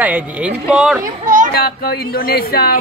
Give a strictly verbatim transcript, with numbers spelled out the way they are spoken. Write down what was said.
Eh, diimpor ya ke Indonesia.